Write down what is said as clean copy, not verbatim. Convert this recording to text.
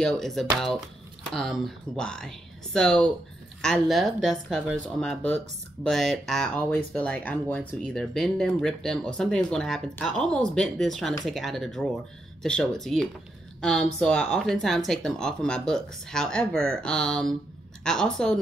Is about why. So I love dust covers on my books, but I always feel like I'm going to either bend them, rip them, or something is going to happen. I almost bent this trying to take it out of the drawer to show it to you. So I oftentimes take them off of my books. However, I also